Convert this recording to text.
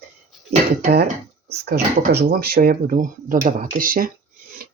І тепер покажу вам, що я буду додавати ще.